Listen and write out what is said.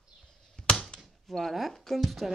Voilà, comme tout à l'heure.